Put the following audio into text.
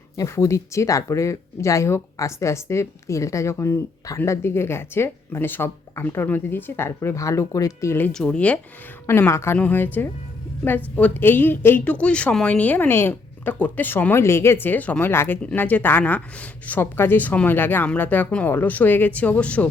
ফু দিচ্ছি। তারপরে যাই হোক, আস্তে আস্তে তেলটা যখন ঠান্ডার দিকে গেছে, মানে সব আমটার মধ্যে দিয়েছি, তারপরে ভালো করে তেলে জড়িয়ে মানে মাখানো হয়েছে। ব্যাস, ও এইটুকুই সময় নিয়ে, মানে ওটা করতে সময় লেগেছে, সময় লাগে না যে তা না, সব কাজেই সময় লাগে। আমরা তো এখন অলস হয়ে গেছি অবশ্য।